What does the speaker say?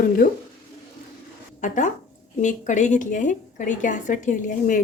करून घेऊ. आता मी एक कढई घेतली आहे, कढई गॅसवर ठेवली आहे.